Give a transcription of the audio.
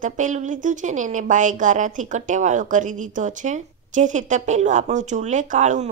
તપેલું લીધું છે ને એને બાએ ગારાથી કટેવાળો કરી દીધો છે, જેથી તપેલું આપણું ચૂલે કાળું.